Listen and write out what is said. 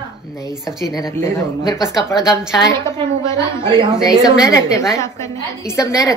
नहीं, सब चीज नहीं रखते भाई, मेरे पास कपड़ा गमछा है। मेकअप रिमूवर है। अरे यहाँ से नहीं, सब नहीं रखते भाई, साफ करने। ये सब नहीं।